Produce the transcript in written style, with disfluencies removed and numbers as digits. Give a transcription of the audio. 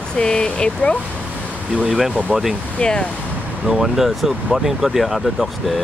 Say April. You went for boarding? Yeah. No wonder. So boarding because there are other dogs there.